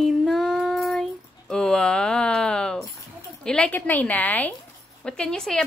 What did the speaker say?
Nainay. Wow. You like it, Nainay? What can you say?